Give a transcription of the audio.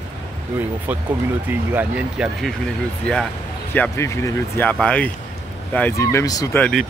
Wi, yon fòt kominote iranyèn ki ap jwe jounen jodi a, ki ap viv jounen jodi a a Paris. Sa vle di, menm si w tande.